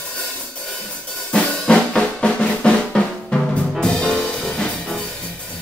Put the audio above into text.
(no speech)